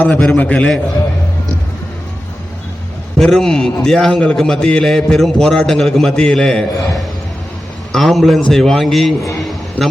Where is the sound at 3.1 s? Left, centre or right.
Centre.